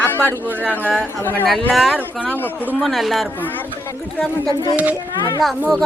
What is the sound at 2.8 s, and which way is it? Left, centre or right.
Speech, centre.